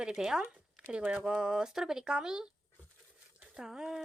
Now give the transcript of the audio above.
베리 배염, 그리고 이거 strawberry gummy, 그다음.